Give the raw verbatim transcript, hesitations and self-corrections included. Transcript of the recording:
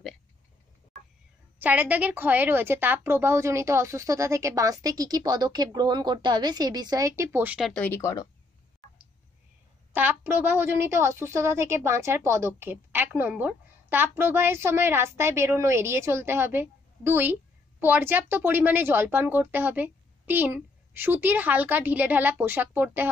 চারের দাগের ক্ষয়ে রয়েছে তাপ প্রবাহজনিত অসুস্থতা থেকে বাঁচতে কি কি পদক্ষেপ গ্রহণ করতে হবে সে বিষয়ে একটি পোস্টার তৈরি করো। তাপ প্রবাহজনিত অসুস্থতা থেকে বাঁচার পদক্ষেপ। এক নম্বর, তাপ প্রবাহের সময় রাস্তায় বেরোনো এড়িয়ে চলতে হবে। দুই, পর্যাপ্ত পরিমাণে জলপান করতে হবে। তিন, সুতির হালকা ঢিলেঢালা পোশাক পরতে হবে।